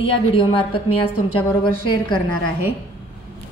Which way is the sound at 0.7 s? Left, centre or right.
Left.